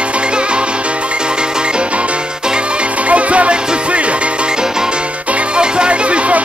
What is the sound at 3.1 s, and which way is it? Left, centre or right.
Music, right.